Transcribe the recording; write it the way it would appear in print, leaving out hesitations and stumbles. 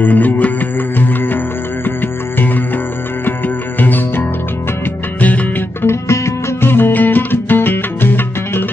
Wass.